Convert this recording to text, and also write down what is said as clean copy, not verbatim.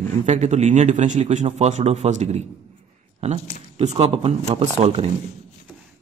In fact ये तो linear differential equation of first order first degree है ना, तो इसको आप अपन वापस सॉल्व करेंगे।